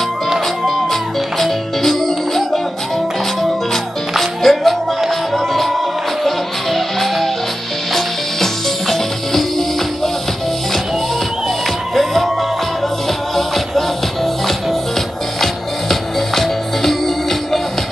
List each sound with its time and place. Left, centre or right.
1.4 s music: centre
4.2 s music: centre
11.9 s music: centre
13.7 s music: centre